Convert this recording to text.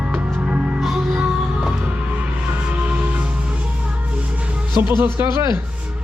Są posadzkarze?